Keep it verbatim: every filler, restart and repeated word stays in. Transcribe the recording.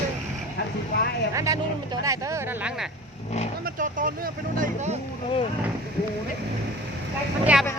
คันสีฟ้าแอบ นั่นด้านนู้นมันจอดได้เตอด้านหลังน่ะ แล้วมันจอดต่อเนื่องไปนู่นได้อีกเหรอ เออ มันยาวไป